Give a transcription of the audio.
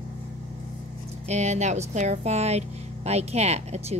And that was clarified by Cat, a 2.